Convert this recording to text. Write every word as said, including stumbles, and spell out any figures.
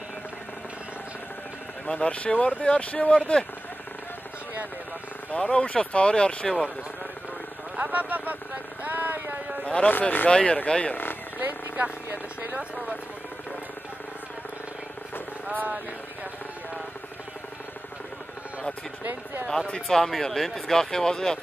აი მან არ შევარდე, არ შევარდე. შეანელა. არა უშავს, მთავარი არ შევარდეს. აბა აბა აბა, აი აი აი. არაფერი, გაიარა, გაიარა. ლენტი გახია და შეიძლება სტოლბაც მოგიჯო. აა, ლენტი გახია. ათი ათი წამია ლენტის გახევაზე.